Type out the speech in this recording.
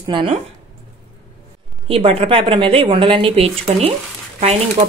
ఈ butter paper మీద ఈ ఉండలన్నీ పేర్చుకొని పైన ఇంకో